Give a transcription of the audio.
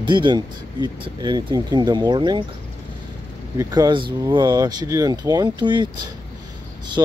Didn't eat anything in the morning because she didn't want to eat. So.